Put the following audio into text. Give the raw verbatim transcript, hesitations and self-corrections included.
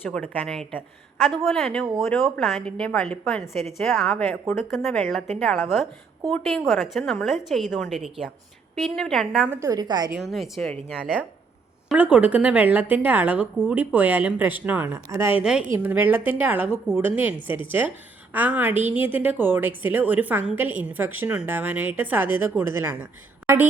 കൊടുക്കാനായിട്ട്. അതുപോലെ തന്നെ ഓരോ പ്ലാന്റിന്റെയും വലിപ്പം അനുസരിച്ച് ആ കൊടുക്കുന്ന വെള്ളത്തിന്റെ അളവ് കൂട്ടിയും കുറച്ചും നമ്മൾ ചെയ്തുകൊണ്ടിരിക്കുക. പിന്നെ രണ്ടാമത്തെ ഒരു കാര്യമെന്ന് വെച്ച് കഴിഞ്ഞാൽ, നമ്മൾ കൊടുക്കുന്ന വെള്ളത്തിന്റെ അളവ് കൂടിപ്പോയാലും പ്രശ്നമാണ്. അതായത് വെള്ളത്തിന്റെ അളവ് കൂടുന്നതനുസരിച്ച് ആ അഡീനിയത്തിന്റെ കോഡെക്സിൽ ഒരു ഫംഗൽ ഇൻഫെക്ഷൻ ഉണ്ടാവാനായിട്ട് സാധ്യത കൂടുതലാണ്. അഡീ